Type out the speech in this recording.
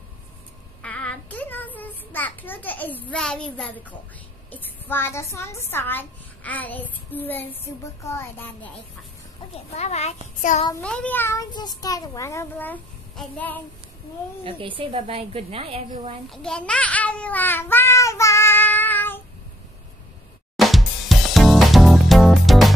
Do you notice that Pluto is very, very cold? It's farthest from the sun and it's even super colder than the equator. Okay, bye-bye. So maybe I'll just get one of them and then maybe. Okay, say bye-bye. Good night, everyone. Good night, everyone. Bye-bye.